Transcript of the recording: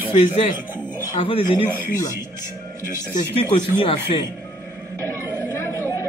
Faisait avant de devenir fou là, c'est ce qu'il continue à faire.